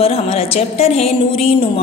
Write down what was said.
पर हमारा चैप्टर है नूरी नुमा।